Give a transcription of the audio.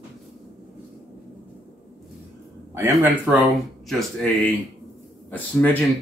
I am going to throw just a smidgen